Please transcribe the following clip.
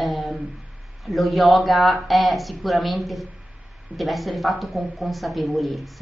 Lo yoga è sicuramente, deve essere fatto con consapevolezza.